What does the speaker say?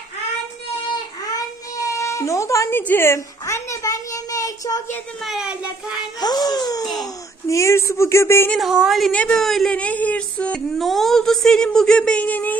Anne, anne. Ne oldu anneciğim? Anne, ben yemeği çok yedim herhalde. Karnım şişti. Nehirsu, bu göbeğinin hali ne böyle Nehirsu? Ne oldu senin bu göbeğine?